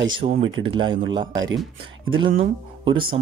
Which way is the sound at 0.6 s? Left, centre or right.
Right.